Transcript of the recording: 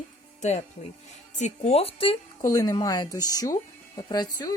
Теплий. Ці кофти, коли немає дощу, працюють.